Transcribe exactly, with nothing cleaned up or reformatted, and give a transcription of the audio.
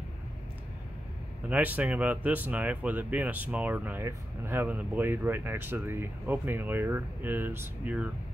The nice thing about this knife, with it being a smaller knife and having the blade right next to the opening layer, is your